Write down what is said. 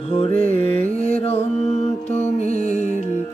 ভোরের অন্তমিল।